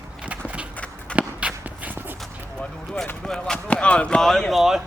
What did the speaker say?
หัวดูด้วยดูด้วยระวังด้วย อ้าวเรียบร้อยเรียบร้อย